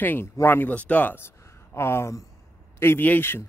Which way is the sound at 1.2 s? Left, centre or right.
Left.